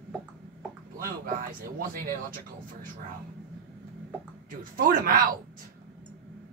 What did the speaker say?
Blue, guys, it wasn't electrical first round. Dude, vote him out!